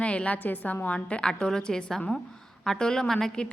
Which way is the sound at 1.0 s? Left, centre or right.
Left.